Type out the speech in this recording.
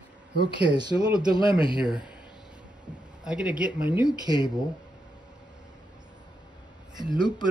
Okay, so a little dilemma here. I gotta get my new cable and loop it